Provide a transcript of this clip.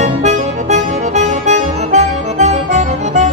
(no speech)